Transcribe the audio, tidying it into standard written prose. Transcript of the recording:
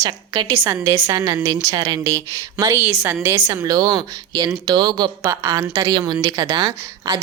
చక్కటి సందేశాన్ని అందించారండి. మరి ఈ సందేశంలో ఎంతో గొప్ప ఆంతర్యం ఉంది కదా. అది.